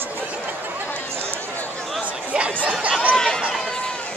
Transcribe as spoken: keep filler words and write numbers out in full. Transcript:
Yeah.